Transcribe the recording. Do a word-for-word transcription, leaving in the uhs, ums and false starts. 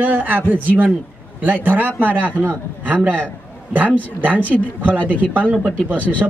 आफ्नो जीवनलाई धरापमा राख्न हाम्रा धाम धान्सी खोलादेखि पाल्नुपट्टि बस्ने।